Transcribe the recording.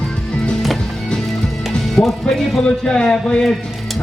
По спині получає боєць.